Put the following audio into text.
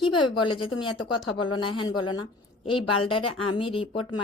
কিভাবে বলে যে তুমি এত কথা বলো না, হ্যান বলো না। এই বালডারে আমি রিপোর্ট।